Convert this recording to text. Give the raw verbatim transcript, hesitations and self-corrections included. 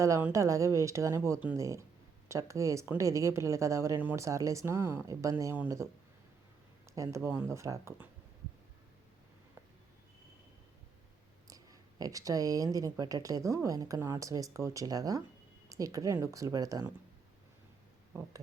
అలా ఉంటే అలాగే వేస్ట్గానే పోతుంది. చక్కగా వేసుకుంటే ఎదిగే పిల్లలు కదా, ఒక రెండు మూడు సార్లు వేసినా ఇబ్బంది ఏమి ఉండదు. ఎంత బాగుందో ఫ్రాకు. ఎక్స్ట్రా ఏం దీనికి పెట్టట్లేదు, వెనక నాట్స్ వేసుకోవచ్చు ఇలాగా. ఇక్కడ రెండు హుక్స్లు పెడతాను. ఓకే.